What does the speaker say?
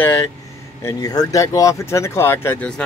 And you heard that go off at 10 o'clock. That does not